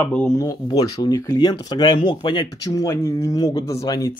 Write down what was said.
Было много, больше у них клиентов. Тогда я мог понять, почему они не могут дозвониться.